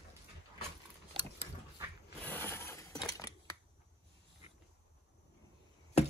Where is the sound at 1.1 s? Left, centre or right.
Centre.